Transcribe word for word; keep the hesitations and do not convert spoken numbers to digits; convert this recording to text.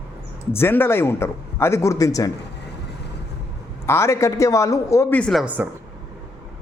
General అయి ఉంటారు, అది గుర్తించండి. ఆరే కట్కే వాళ్ళు ఓబీసీలో వస్తారు.